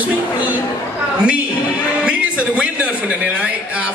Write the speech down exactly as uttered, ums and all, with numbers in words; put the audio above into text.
Me. Nhi. Nhi is the winner for the night. Uh,